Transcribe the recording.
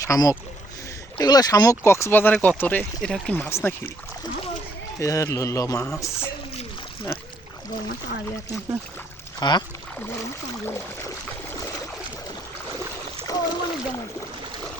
শামুক, এগুলো শামুক কক্সবাজারে কত রে? এটা কি মাছ নাকি? এটা লোলো মাছ না। হ্যাঁ।